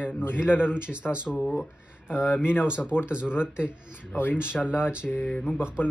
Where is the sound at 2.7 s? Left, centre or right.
Centre.